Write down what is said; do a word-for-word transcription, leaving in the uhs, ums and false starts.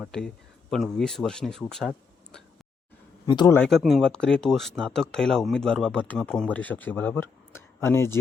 માટે પણ વીસ વર્ષની છૂટછાટ. મિત્રો, લાયકાતની વાત કરીએ તો સ્નાતક થયેલા ઉમેદવારો આ ભરતીમાં ફોર્મ ભરી શકશે, બરાબર? અને જે.